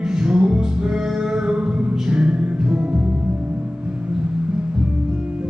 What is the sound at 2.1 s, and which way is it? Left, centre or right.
Music, right.